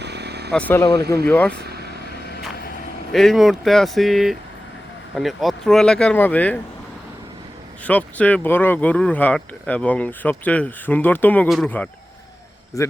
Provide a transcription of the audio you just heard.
আসসালামু আলাইকুম ভিউয়ার্স, এই মুহূর্তে আছি মানে অত্র এলাকার মাঝে সবচেয়ে বড় গরুর হাট এবং সবচেয়ে সুন্দরতম গরুর হাট। যে।